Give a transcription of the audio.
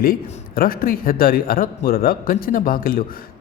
ರಾಷ್ಟ್ರೀಯ ಹೆದ್ದಾರಿ 63ರ ಕಂಚಿನಬಾಗಿಲು.